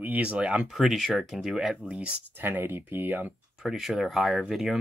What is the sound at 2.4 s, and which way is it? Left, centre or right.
Speech, right.